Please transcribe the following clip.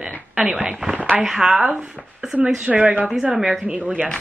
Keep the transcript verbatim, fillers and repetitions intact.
Anyway, I have some things to show you. I got these at American Eagle yesterday.